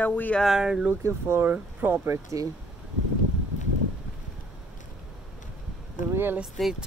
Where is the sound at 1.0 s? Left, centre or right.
Right.